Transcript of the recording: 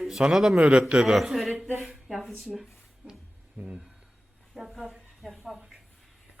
Sana da mı öğretti Eda? Evet, öğretti yapışını. Yapar, yapar.